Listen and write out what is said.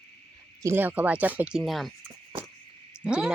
กินแล้วก็ว่าจะไปกินน้ำ กิน